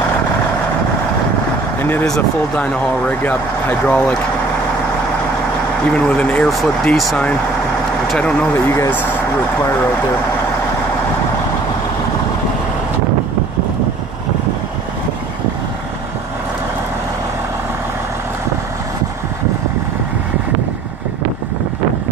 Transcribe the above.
And it is a full Dynahaul rig up, hydraulic, even with an air flip D sign, which I don't know that you guys require out there.